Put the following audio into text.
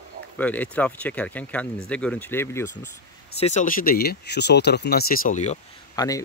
Böyle etrafı çekerken kendiniz de görüntüleyebiliyorsunuz. Ses alışı da iyi. Şu sol tarafından ses alıyor. Hani